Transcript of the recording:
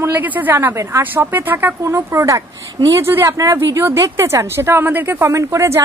লেগেছে জানাবেন। আর শপে থাকা কোনো প্রোডাক্ট নিয়ে যদি আপনারা ভিডিও দেখতে চান সেটাও আমাদেরকে কমেন্ট করে।